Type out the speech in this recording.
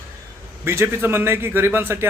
बीजेपीचं म्हणणं आहे की गरिबांसाठी.